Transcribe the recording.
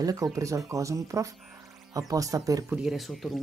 Che ho preso al Cosmoprof apposta per pulire sotto.